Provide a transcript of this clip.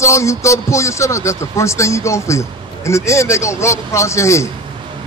On, you go to pull your shirt up, that's the first thing you're going to feel. And in the end, they're going to rub across your head.